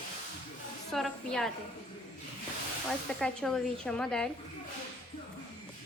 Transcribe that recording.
45. Ось така чоловіча модель.